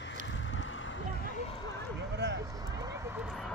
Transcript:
بیا برو.